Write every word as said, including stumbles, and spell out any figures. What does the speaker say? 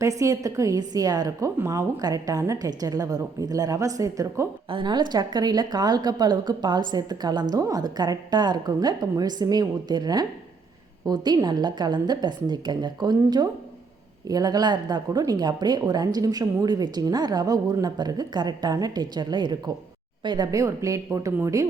பிசையத்துக்கும் ஈஸியாக இருக்கும். மாவும் கரெக்டான டெக்சரில் வரும். இதில் ரவை சேர்த்துருக்கோம், அதனால் சர்க்கரையில் கால் கப் அளவுக்கு பால் சேர்த்து கலந்தோம், அது கரெக்டாக இருக்குங்க. இப்போ முழுசுமே ஊற்றிடுறேன். ஊற்றி நல்லா கலந்து பிசைஞ்சிக்கங்க. கொஞ்சம் இலகலாக இருந்தால் கூட நீங்கள் அப்படியே ஒரு அஞ்சு நிமிஷம் மூடி வச்சிங்கன்னா ரவை ஊறின பிறகு கரெக்டான டெக்சரில் இருக்கும். இப்போ இதை அப்படியே ஒரு பிளேட் போட்டு மூடி.